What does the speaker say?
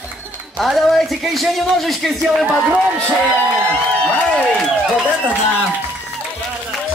А давайте-ка еще немножечко сделаем погромче. Ай, вот это да!